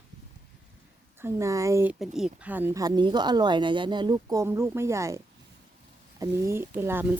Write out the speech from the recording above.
ข้างในเป็นอีกพันธุ์พันธุ์นี้ก็อร่อยนะยะเนี่ยลูกกลมลูกไม่ใหญ่ อันนี้เวลามัน